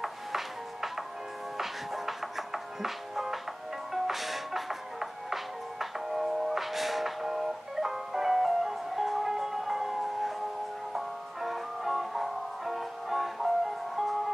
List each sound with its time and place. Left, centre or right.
0.0 s music: centre